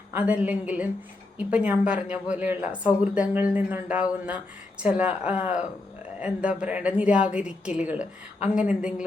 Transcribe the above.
അതല്ലെങ്കിൽ ഇപ്പം ഞാൻ പറഞ്ഞ പോലെയുള്ള സൗഹൃദങ്ങളിൽ നിന്നുണ്ടാവുന്ന ചില എന്താ പറയണ്ടത്, നിരാകരിക്കലുകൾ, അങ്ങനെ എന്തെങ്കിലും.